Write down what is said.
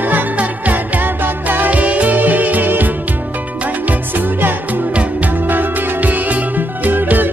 Lambar kada bakai, banyak sudah urang nang mamilih, duduk.